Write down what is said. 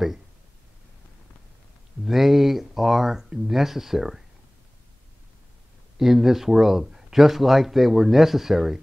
They are necessary in this world, just like they were necessary.